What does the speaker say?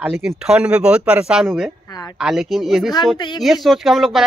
लेकिन ठंड में बहुत परेशान हुए। हाँ। लेकिन ये भी सोच के हम लोग।